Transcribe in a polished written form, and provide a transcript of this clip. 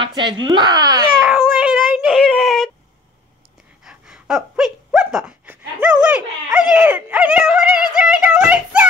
Is mine. No, wait, I need it. Oh, wait, what the? No, wait, I need it. I need it. What are you doing? No, wait, stop!